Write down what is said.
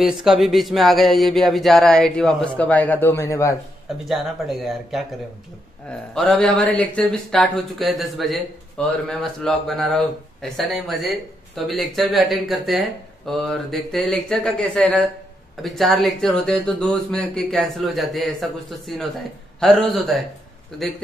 इसका भी बीच में आ गया, ये भी अभी जा रहा है IT, वापस कब आएगा? 2 महीने बाद। अभी जाना पड़ेगा यार, क्या करें मतलब। और अभी हमारे लेक्चर भी स्टार्ट हो चुके हैं 10 बजे और मैं मस्त व्लॉग बना रहा हूँ, ऐसा नहीं मजे। तो अभी लेक्चर भी अटेंड करते हैं और देखते हैं लेक्चर का कैसा है ना। अभी 4 लेक्चर होते हैं तो 2 उसमें के कैंसिल हो जाते हैं, ऐसा कुछ तो सीन होता है, हर रोज होता है। तो देखते।